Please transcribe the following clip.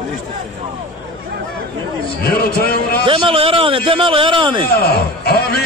Gde malo Jarane, gde malo Jarane? A vi